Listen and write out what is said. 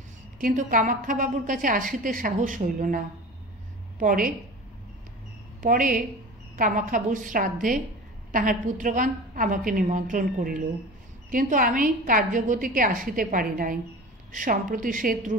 কিন্তু কামাখ্যাবাবুর কাছে আসিতে সাহস হইল না। পরে পরে কামাখ্যাবাবুর শ্রাদ্ধে তাহার পুত্রগণ আমাকে নিমন্ত্রণ করিল, কিন্তু আমি কার্যগতিকে আসিতে পারি নাই। সম্প্রতি সে।